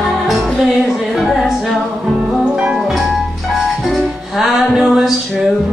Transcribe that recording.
Lazy, that's all. I know it's true.